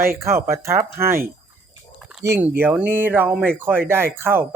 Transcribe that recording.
เข้าประทับให้ ยิ่งเดี๋ยวนี้เราไม่ค่อยได้เข้า